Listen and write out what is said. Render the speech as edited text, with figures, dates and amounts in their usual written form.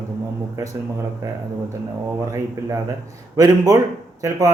മമ്മൂക്ക സിനിമകളൊക്കെ അതുപോലെ തന്നെ ഓവർ ഹൈപ്പില്ലാതെ വരുമ്പോൾ ചിലപ്പോൾ.